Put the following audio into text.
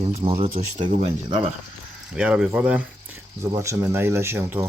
Więc może coś z tego będzie. Dobra, ja robię wodę. Zobaczymy, na ile się to